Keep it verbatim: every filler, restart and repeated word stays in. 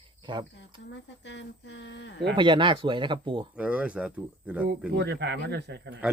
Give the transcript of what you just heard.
ครับ กราบนมัสการค่ะ โอ้พญานาคสวยนะครับปู่ เอ้ยสาธุนี่แหละ ผู้ เป็น ผู้ได้ผ่ามาได้ใส่ขนาด